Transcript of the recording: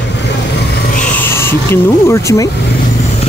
Chique no último, hein?